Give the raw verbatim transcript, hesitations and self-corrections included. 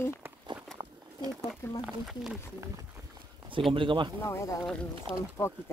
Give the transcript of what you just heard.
Sí, porque es más difícil. Se complica más. No, era, son poquitas.